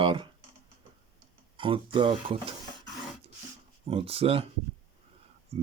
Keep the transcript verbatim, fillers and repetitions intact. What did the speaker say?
Отак от. Оце.